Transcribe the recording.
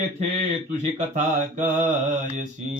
येथे तुझी कथा कायसी.